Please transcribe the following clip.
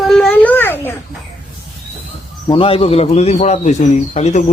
মনো আইবো কিলা, কোনোদিন পড়াত বইছো নি? খালি তো।